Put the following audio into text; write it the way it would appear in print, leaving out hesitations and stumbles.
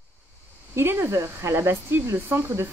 Il est 9h. À la Bastide, le centre de